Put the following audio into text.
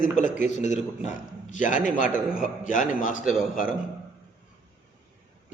వేధింపుల కేసును ఎదుర్కొంటున్న జానీ మాస్టర్ వ్యవహారం.